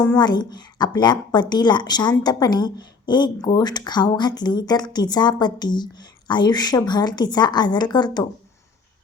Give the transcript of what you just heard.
सोमवारी आपल्या पतीला शांतपणे एक गोष्ट खाऊ घातली तर तिचा पती आयुष्यभर तिचा आदर करतो.